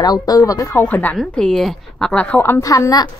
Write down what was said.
Đầu tư vào cái khâu hình ảnh thì hoặc là khâu âm thanh á.